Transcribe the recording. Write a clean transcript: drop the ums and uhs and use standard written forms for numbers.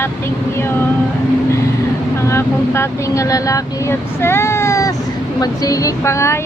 Tating yun. Ang akong tating nga lalaki yun, sis. Magsigig pa nga.